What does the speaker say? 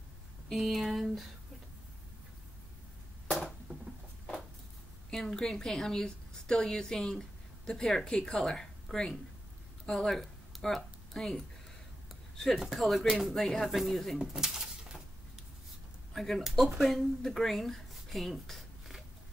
And in green paint, I'm still using the Parrot Cake color green, or any shit color green that you have been using. I'm going to open the green paint.